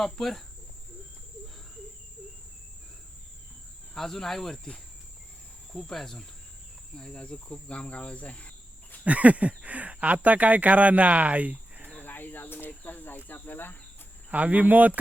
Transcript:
Proper अजून आहे वरती, खूप आहे अजून. गाईज, अजून खूप घाम गाळायचा आहे. आता काय करा नाही. गाईज, अजून एक तास जायचं आपल्याला. अभी मौत.